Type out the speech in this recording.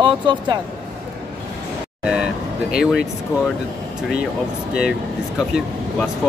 Out of 10. The average score the three of us gave this coffee was 4.